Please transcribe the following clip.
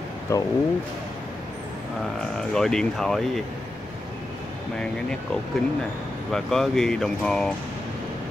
Tủ gọi điện thoại gì mang cái nét cổ kính nè, và có ghi đồng hồ.